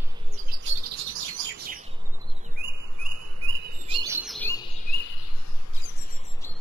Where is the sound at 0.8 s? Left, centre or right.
Right.